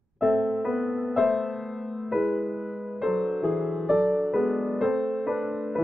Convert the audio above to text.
(no speech)